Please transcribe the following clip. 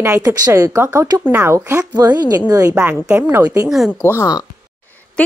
Này thực sự có cấu trúc não khác với những người bạn kém nổi tiếng hơn của họ.